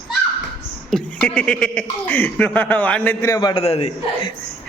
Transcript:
వాడిని ఎత్తినే పడ్డది అది.